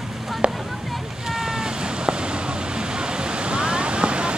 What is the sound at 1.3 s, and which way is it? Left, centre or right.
Vehicle, centre.